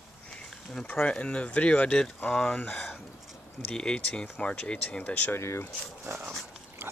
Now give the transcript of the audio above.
In the video I did on the 18th, March 18th, I showed you a